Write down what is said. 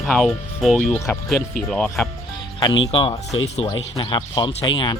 เพา 4U ขับเคลื่อน4ล้อครับ คันนี้ก็สวยๆนะครับ พร้อมใช้งาน